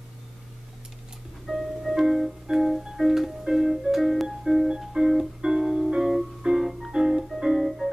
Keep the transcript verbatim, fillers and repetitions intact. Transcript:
(no speech)